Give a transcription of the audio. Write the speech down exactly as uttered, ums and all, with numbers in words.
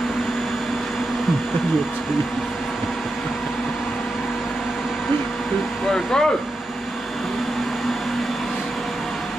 Your teeth. Very good.